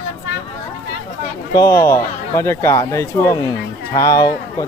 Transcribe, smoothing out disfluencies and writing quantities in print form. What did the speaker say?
ก็บรรยากาศในช่วงเช้าก็